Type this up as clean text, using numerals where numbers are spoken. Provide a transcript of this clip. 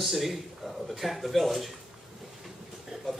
City, the village of